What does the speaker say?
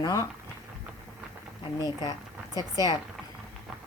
เนาะ อันนี้ก็แซ่บๆ